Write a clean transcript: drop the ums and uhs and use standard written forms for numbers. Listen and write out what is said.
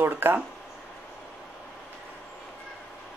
കൊടുക്കാം.